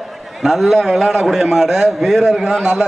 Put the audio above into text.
நல்லா விளையாடக்கூடிய மாடு, வீரர்கள் நல்லா.